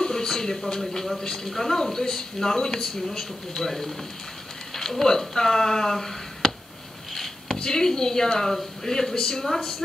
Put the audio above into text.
Крутили по многим латышским каналам, то есть народец немножко пугали. Вот. В телевидении я лет 18,